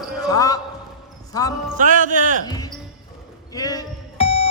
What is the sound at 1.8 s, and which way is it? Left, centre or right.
Speech, right.